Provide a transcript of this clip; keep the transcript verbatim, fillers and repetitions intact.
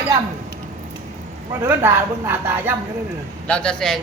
ย่ำมาเดินด่าเบิ่งหน้าตาย่ำอยู่เลยเนี่ย เราจะแซง